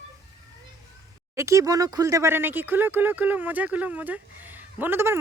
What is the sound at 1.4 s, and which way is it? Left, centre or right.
Speech, centre.